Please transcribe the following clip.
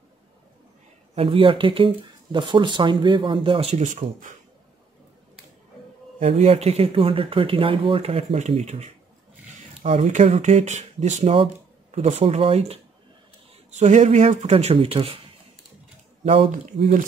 And we are taking the full sine wave on the oscilloscope. And we are taking 229 volt at multimeter. Or we can rotate this knob to the full right. So here we have potentiometer. Now we will